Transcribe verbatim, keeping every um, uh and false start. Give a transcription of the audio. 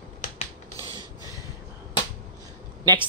Next.